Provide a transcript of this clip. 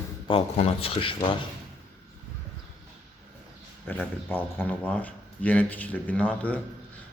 Balkona çıxış var. Belə bir balkonu var. Yeni tikili binadır.